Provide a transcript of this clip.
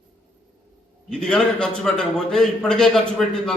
ఇది కనుక ఖర్చు పెట్టకపోతే ఇప్పటికే ఖర్చు పెట్టింది.